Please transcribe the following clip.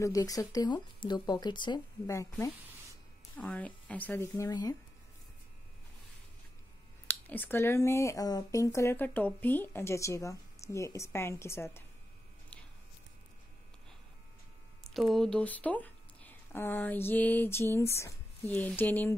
लोग देख सकते हो दो पॉकेट्स है बैक में और ऐसा दिखने में है। इस कलर में पिंक कलर का टॉप भी जचेगा ये इस पैंट के साथ। तो दोस्तों ये जीन्स, ये डेनिम।